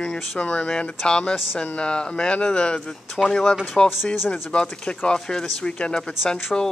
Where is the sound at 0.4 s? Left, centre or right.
Left.